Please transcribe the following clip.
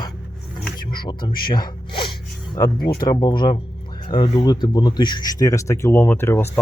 Потім що там ще? AdBlue треба вже долити, бо на 1400 кілометрів.